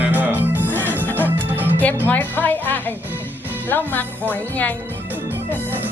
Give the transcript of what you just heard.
เก็บหอยคอยอ้าย เรามักหอยใหญ่